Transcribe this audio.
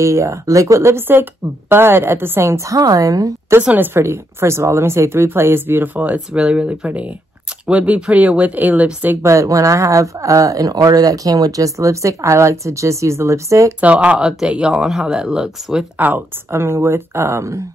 Liquid lipstick, but at the same time, this one is pretty. First of all, let me say 3Play is beautiful. It's really, really pretty. Would be prettier with a lipstick, but when I have an order that came with just lipstick, I like to just use the lipstick. So I'll update y'all on how that looks without, I mean with